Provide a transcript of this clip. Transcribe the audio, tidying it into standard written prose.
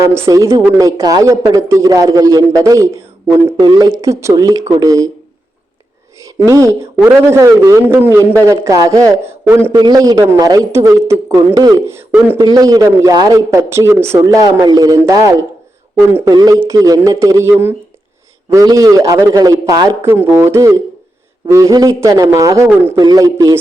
செய்து உன்னை காயப்படுத்துகிறார்கள் என்பதை உன் பிள்ளைக்கு சொல்லிக் கொடு. நீ உறவுகள் வேண்டும் என்பதற்காக உன் பிள்ளையிடம் மறைத்து வைத்துக் கொண்டு உன் பிள்ளையிடம் யாரை பற்றியும் சொல்லாமல் இருந்தால் உன் பிள்ளைக்கு என்ன தெரியும்? வெளியே அவர்களை பார்க்கும்போது வெகுளித்தனமாக உன் பிள்ளை.